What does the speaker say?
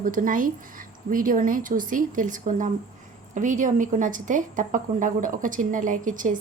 వీడియోని చూసి తెలుసుకుందాం. వీడియో మీకు నచ్చితే తప్పకుండా కూడా ఒక చిన్న లైక్ ఇచ్చేసి.